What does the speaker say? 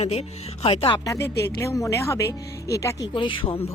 হয়তো আপনাদের দেখলেও মনে হবে এটা কি করে সম্ভব।